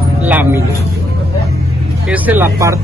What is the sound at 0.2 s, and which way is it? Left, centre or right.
Vehicle, centre.